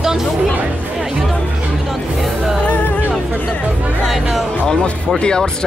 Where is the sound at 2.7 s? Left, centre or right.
Left.